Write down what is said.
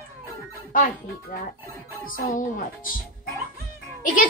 I hate that so much. It gets